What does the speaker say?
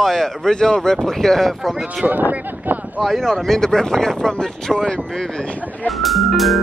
Oh yeah, original replica from the Troy. Replica. Oh, you know what I mean, the replica from the Troy movie.